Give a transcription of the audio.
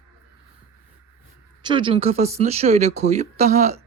Çocuğun kafasını şöyle koyup daha